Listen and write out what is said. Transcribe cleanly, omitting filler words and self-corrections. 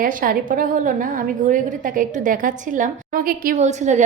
আর শাড়ি পরা হলো না, আমি ঘুরে ঘুরে তাকে একটু দেখাচ্ছিলাম। আমাকে কি বলছিল?